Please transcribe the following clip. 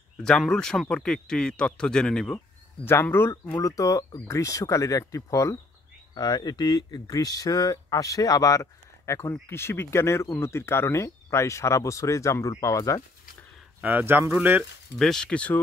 জামরুল সম্পর্কে একটি তথ্য জেনে নিব। জামরুল মূলত গ্রীষ্মকালের একটি ফল। এটি গ্রীষ্মে আসে, আবার এখন কৃষি বিজ্ঞানের উন্নতির কারণে প্রায় সারা বছরে জামরুল পাওয়া যায়। জামরুলের বেশ কিছু